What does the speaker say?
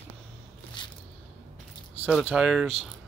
Set of tires.